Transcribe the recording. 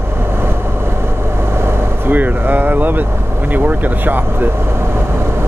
It's weird. I love it when you work at a shop that